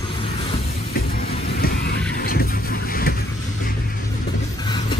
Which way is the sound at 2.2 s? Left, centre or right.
Left.